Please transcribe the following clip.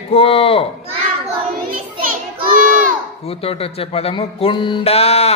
కూ. కూతోటి వచ్చే పదము కుండ.